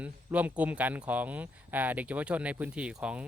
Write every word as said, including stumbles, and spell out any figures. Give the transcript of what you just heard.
ร่วมกลุ่มกันของอ่าเด็กเยาวชนในพื้นที่ของ